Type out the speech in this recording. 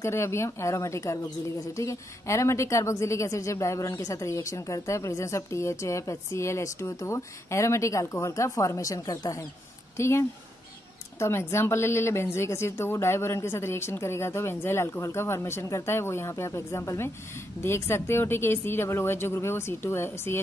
कर रहे हैं अभी हम aromatic carboxylic acid, ठीक है। Aromatic carboxylic acid जब डाइबोरॉन के साथ रिएक्शन करता है presence of THF, HCl, H2, तो वो एरोमेटिक अल्कोहल का फॉर्मेशन करता है, ठीक है। तो हम एग्जांपल ले ले बेंजोइक एसिड, तो वो डाइबोरॉन के साथ रिएक्शन करेगा तो बेंजाइल अल्कोहल का फॉर्मेशन करता है, वो यहाँ पे आप एग्जांपल में देख सकते हो, ठीक है। COOH जो ग्रुप है वो C2 CH।